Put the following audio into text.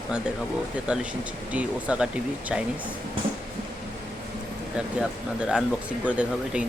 আপনাদের দেখাবো 43 ইঞ্চি একটি ওসাকা টিভি চাইনিজ। এটাকে আপনাদের আনবক্সিং করে দেখাবো। এটা।